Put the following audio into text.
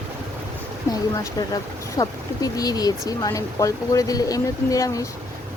Maggi মশলাটা সবটুকুই দিয়ে দিয়েছি, মানে অল্প করে দিলে এমনি তো নিরামিষ।